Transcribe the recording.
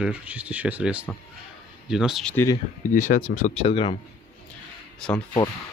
Чистящее средство. 94,50, 750 грамм. Санфор.